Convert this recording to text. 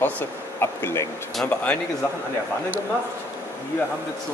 Abgelenkt. Dann haben wir einige Sachen an der Wanne gemacht. Hier haben wir zum